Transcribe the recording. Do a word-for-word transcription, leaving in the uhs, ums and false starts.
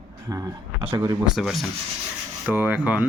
হ্যাঁ, আশা করি বুঝতে পারছেন। তো এখন।